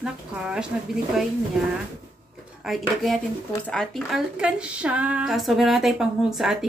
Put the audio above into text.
Na cash na binigay niya ay ilagay natin to sa ating alkansya. So, meron na tayong panghulog sa ating